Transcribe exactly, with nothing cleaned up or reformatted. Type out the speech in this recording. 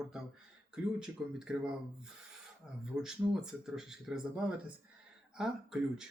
Гортав ключиком, відкривав вручну, це трошечки треба забавитись. А ключ.